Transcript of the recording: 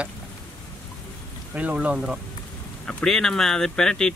வெளியில் உள்ளே வந்துடும். அப்படியே நம்ம அதை பிரட்டி.